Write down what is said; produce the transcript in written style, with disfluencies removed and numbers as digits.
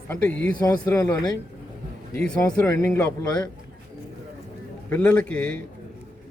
అంటే ఈ సంవత్సరంలోనే, ఈ సంవత్సరం ఎండింగ్ లోపల పిల్లలకి.